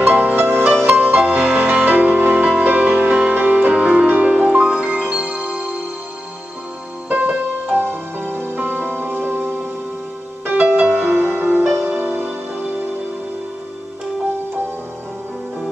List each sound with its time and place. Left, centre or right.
0.0 s music: right
7.1 s music: right
11.4 s music: right